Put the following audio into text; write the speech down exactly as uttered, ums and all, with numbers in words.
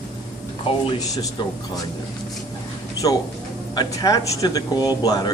Cholecystokinin. So attached to the gallbladder.